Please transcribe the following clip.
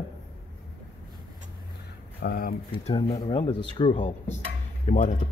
If you turn that around, there's a screw hole. You might have to